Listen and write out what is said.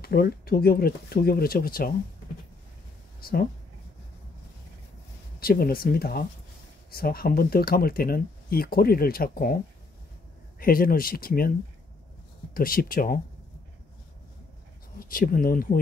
두 겹으로 접었죠. 그래서 집어넣습니다. 그래서 한 번 더 감을 때는 이 고리를 잡고 회전을 시키면 더 쉽죠. 집어넣은 후에.